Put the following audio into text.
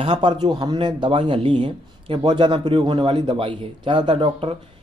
यहाँ पर जो हमने दवाइयाँ ली हैं ये बहुत ज़्यादा प्रयोग होने वाली दवाई है। ज़्यादातर डॉक्टर।